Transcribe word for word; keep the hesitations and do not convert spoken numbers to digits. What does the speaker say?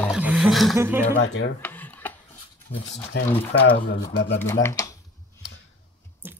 Diyarbakir. Extremely proud, blah blah blah blah blah.